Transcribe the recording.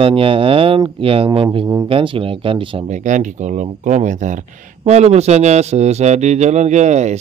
Pertanyaan yang membingungkan silakan disampaikan di kolom komentar. Malu bersanya sesat di jalan guys.